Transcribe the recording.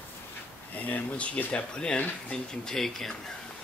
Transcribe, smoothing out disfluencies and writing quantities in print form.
And once you get that put in, then you can take and